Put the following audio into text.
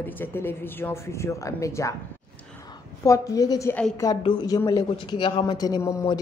Di ca télévision Futurs Médias. Pod yëkkati ay kàddu jëmale ko ci ki nga xamante ni moom moo di.